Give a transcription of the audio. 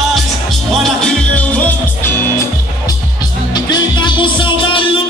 Olha que eu vou. Quem tá com saudade do